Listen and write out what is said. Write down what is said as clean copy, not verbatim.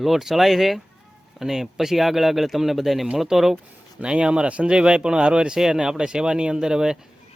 લોટ ચલાય છે અને પછી આગળ આગળ તમને બધાને મળતો રહું. અને અહીંયા અમારા સંજયભાઈ પણ હારવાર છે અને આપણે સેવાની અંદર હવે.